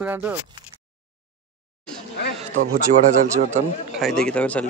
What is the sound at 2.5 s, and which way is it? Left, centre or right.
Speech, right.